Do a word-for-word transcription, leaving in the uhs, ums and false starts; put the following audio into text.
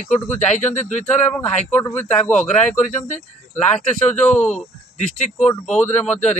ହାଇକୋର୍ଟକୁ ଯାଇଛନ୍ତି ଦୁଇଥର ଏବଂ ହାଇକୋର୍ଟ ବି ତାହାକୁ ଅଗ୍ରାହ୍ୟ କରିଛନ୍ତି। ଲାଷ୍ଟ ସେ ଯେଉଁ ଡିଷ୍ଟ୍ରିକ୍ଟ କୋର୍ଟ ବୌଦ୍ଧରେ ମଧ୍ୟ।